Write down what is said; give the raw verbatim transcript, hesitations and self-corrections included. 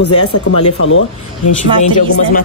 Essa, como a Lê falou, a gente vende algumas Matriz, né?